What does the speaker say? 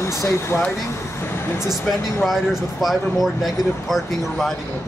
Unsafe riding and suspending riders with 5 or more negative parking or riding reports.